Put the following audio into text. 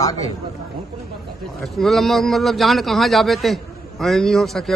मतलब जान कहाँ जाबे ते, नहीं हो सके।